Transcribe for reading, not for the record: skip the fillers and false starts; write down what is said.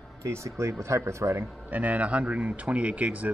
basically with hyperthreading, and then 128 gigs